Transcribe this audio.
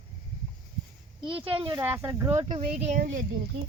ఈ చేను చూడండి, అసలు గ్రోత్ వెయిట్ ఏం లేదు దీనికి.